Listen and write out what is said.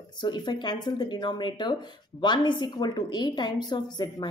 So if I cancel the denominator, 1 is equal to a times of z